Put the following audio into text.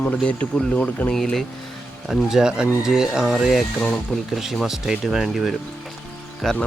സമൃദ്ധിയായിട്ട് പുല്ല് കൊടുക്കണമെങ്കിൽ 5-6 ഏക്കറോളം പുൽകൃഷി മസ്റ്റായിട്ട് വേണ്ടി വരും. കാരണം.